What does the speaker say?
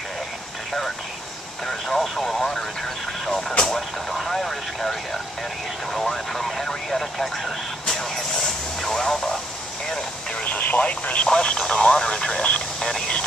To Cherokee. There is also a moderate risk south and west of the high-risk area and east of the line from Henryetta, Texas to Hinton to Alba. And there is a slight risk west of the moderate risk and east